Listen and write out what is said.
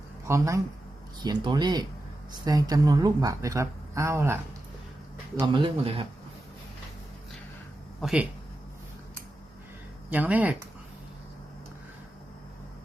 พร้อมทั้งเขียนตัวเลขแสดงจำนวนลูกบาศก์เลยครับ เอาล่ะ เรามาเริ่มกันเลยครับ โอเค อย่างแรก